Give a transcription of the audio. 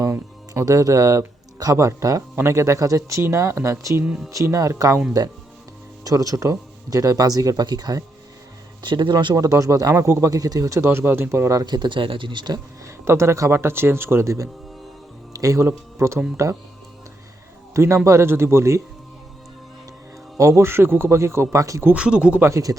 ওদের খাবারটা অনেকে দেখা যায় চীনা না চীনা আর কাউন দেন, ছোট ছোট, যেটা বাজিকার পাখি খায়, সেটা দিলে অনেক সময় 10-12, আমার ঘুঘু পাখির খেতে হচ্ছে 10-12 দিন পর ওরা আর খেতে চায় না জিনিসটা, তো আপনারা খাবারটা চেঞ্জ করে দেবেন। এই হলো প্রথমটা। 2 নম্বরে যদি বলি, অবশ্যই ঘুঘু পাখি শুধু ঘুঘু পাখির ক্ষেত্রে।